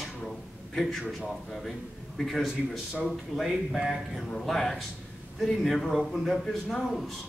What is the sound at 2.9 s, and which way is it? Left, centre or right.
A man's voice, centre.